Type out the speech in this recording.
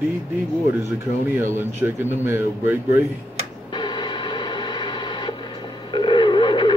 D Waters of Coney Island checking the mail. Break, break.